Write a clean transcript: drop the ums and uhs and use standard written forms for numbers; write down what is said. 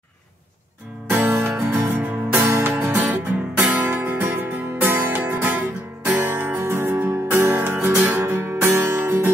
(no speech)